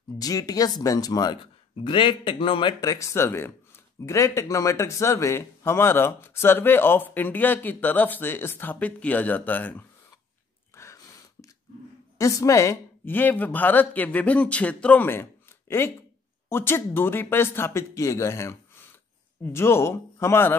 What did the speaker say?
GTS benchmark, great technometric survey. Great technometric survey हमारा survey of India की तरफ से स्थापित किया जाता है। इसमें ये भारत के विभिन्न क्षेत्रों में एक उचित दूरी पर स्थापित किए गए हैं, जो हमारा।